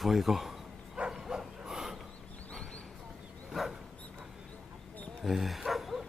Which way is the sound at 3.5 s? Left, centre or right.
Centre.